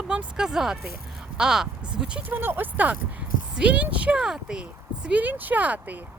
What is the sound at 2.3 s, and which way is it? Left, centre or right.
Speech, right.